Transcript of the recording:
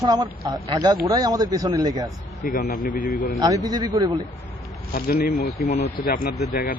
আমার আগা গোড়াই আমাদের পেছনে লেগে আছে। কি কারণে আপনি বিজেপি করেন? আমি বিজেপি করি বলে। তার জন্যই কি মনে হচ্ছে যে আপনাদের জায়গা?